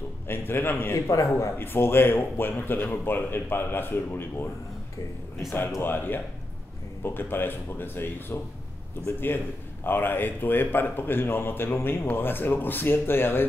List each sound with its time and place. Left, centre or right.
0.3 s a man's voice: left
0.9 s speech: left
1.6 s a man's voice: left
5.8 s a man's voice: left